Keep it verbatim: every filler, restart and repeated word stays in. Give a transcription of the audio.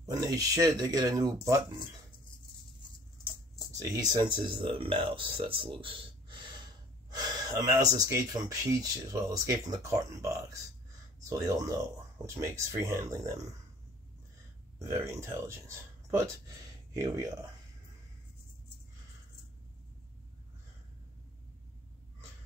When they shed, they get a new button. See, he senses the mouse that's loose. A mouse escaped from Peaches, well, escaped from the carton box. So he'll know, which makes free handling them very intelligent. But here we are.